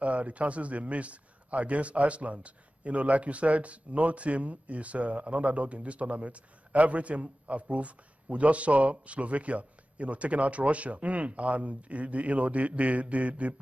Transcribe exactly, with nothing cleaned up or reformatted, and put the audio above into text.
uh, the chances they missed against Iceland. You know, like you said, no team is uh, an underdog in this tournament. Every team have proved. We just saw Slovakia, you know, taking out Russia, mm. and the, you know, the the the the,